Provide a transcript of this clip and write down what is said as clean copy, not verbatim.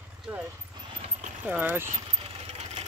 Cześć. Cześć.